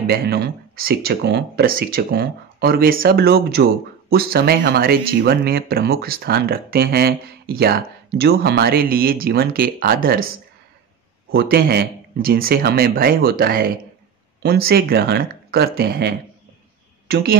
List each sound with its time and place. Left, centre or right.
0.0 s speech: right
11.3 s speech: right